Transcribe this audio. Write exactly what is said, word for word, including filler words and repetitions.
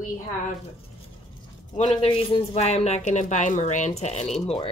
We have one of the reasons why I'm not gonna buy Maranta anymore.